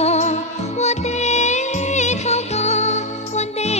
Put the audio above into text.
Ua teb thaum koj ua ntej.